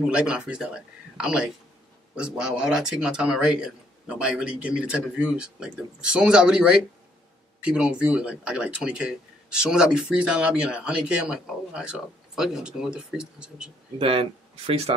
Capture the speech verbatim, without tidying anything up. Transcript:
People like when I freestyle. Like, I'm like, what's, why, why would I take my time and write if nobody really give me the type of views? Like, the songs I really write, people don't view it. Like, I get like twenty K. As soon as I be freestyling, I be in like a hundred K. I'm like, oh, all right, so fuck it, I'm just going with the freestyle type shit. Then freestyle.